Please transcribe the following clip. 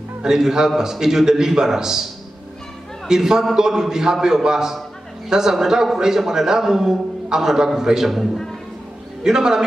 And it will help us. It will deliver us. In fact, God will be happy of us. Sasa unataka kufurahisha mwanadamu ama unataka kufurahisha Mungu? You know, mara.